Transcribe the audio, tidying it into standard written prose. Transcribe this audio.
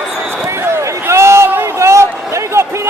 There you go, there you go, there you go, Peter.